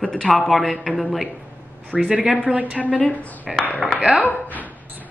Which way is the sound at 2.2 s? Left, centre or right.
Right.